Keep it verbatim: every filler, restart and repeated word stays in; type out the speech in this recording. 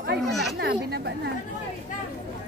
Ay, wala na. Binaba na.